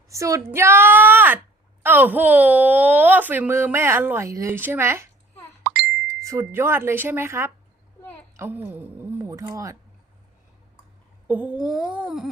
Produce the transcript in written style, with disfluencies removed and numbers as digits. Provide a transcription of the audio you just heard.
สุดยอด โอ้โห ฝีมือแม่อร่อยเลยใช่ไหม สุดยอดเลยใช่ไหมครับ แม่ โอ้โห หมูทอด โอ้โห